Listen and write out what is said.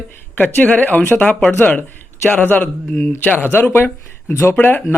कच्ची घरे अंशतः पडझड 4000 रुपये, झोपड्या.